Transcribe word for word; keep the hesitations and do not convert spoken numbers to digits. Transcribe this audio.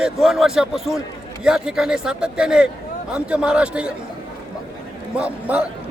दोन वर्षापासून या ठिकाणी सातत्याने आमचे महाराष्ट्र म- म-